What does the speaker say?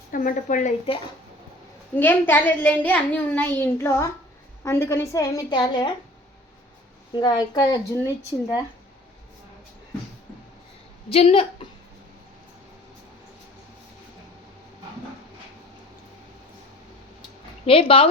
టమాటా పళ్ళు అయితే ఇంకేం తేలేదులేండి, అన్నీ ఉన్నాయి ఇంట్లో, అందుకనేసి ఏమీ తేలే. ఇంకా ఇక్కడ జున్ను ఇచ్చిందా? జున్ను ఏ బాగు.